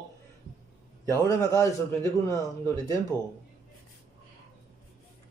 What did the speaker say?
Y ahora me acaba de sorprender con un doble tempo.